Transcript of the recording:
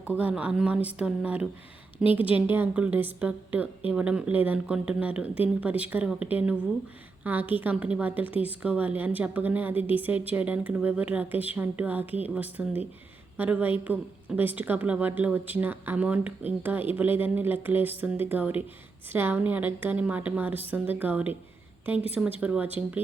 ఎక్కువగా అనుమానిస్తున్నారు. నీకు జెండే అంకుల్ రెస్పెక్ట్ ఇవ్వడం లేదనుకుంటున్నారు. దీనికి పరిష్కారం ఒకటే, నువ్వు ఆకీ కంపెనీ బాధ్యతలు తీసుకోవాలి అని చెప్పగానే అది డిసైడ్ చేయడానికి నువ్వెవరు రాకేష్ అంటూ ఆకి వస్తుంది. మరోవైపు బెస్ట్ కపుల్ అవార్డులో వచ్చిన అమౌంట్ ఇంకా ఇవ్వలేదని లెక్కలేస్తుంది గౌరీ. శ్రావణి అడగగానే మాట మారుస్తుంది Gauri. Thank you so much for watching. Please.